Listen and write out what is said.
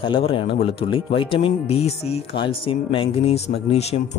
കലവറയാണ് വെളുത്തുള്ളി. Vitamin B, C, calcium, manganese, magnesium,